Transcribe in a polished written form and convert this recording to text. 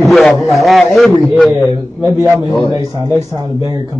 I'm like, oh, Avery. Yeah, maybe I'm gonna hit it next time. Next time the banger come.